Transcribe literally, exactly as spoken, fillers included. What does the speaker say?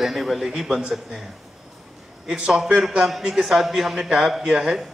रहने वाले ही बन सकते हैं। एक सॉफ्टवेयर कंपनी के साथ भी हमने टाई अप किया है।